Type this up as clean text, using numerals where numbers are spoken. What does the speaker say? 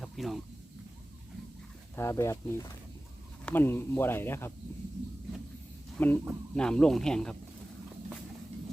ครับพี่น้อง ถ้าแบบนี้ มันบ่ได้แล้วครับ มันน้ำลงแห้งครับ